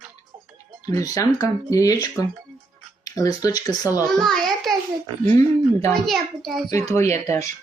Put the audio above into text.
Вівсянка, яєчко, листочки салату. Мама, я теж Да. твоє подержу. І твоє теж.